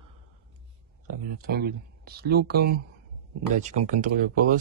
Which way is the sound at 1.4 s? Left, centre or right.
Right.